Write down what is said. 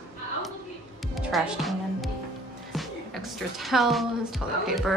Trash can, extra towels, toilet paper.